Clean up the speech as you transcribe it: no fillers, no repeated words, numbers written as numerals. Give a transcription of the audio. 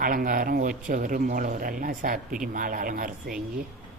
அலங்காரம் உற்சவர் மூலவர் எல்லாம் சாப்பிடி மாலை அலங்காரம் செஞ்சு.